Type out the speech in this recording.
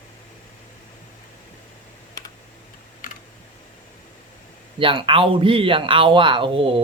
อย่างเอาพี่อย่างเอาอ่ะโอ้โห